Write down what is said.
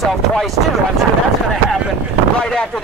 Twice too. I'm sure that's going to happen right after.